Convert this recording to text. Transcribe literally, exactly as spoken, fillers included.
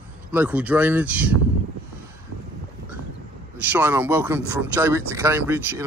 Local drainage. And shine on. Welcome from Jaywick to Cambridge in